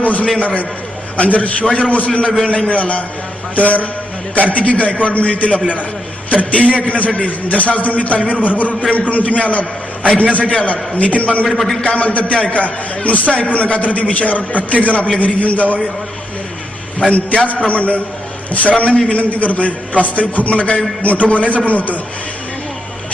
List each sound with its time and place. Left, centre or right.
0.0 s a man's voice: left
11.4 s a man's voice: centre
11.8 s a man's voice: left
12.6 s a man's voice: left
17.1 s a man's voice: left
19.1 s a man's voice: left